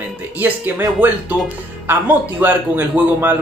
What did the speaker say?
Y es que me he vuelto a motivar con el juego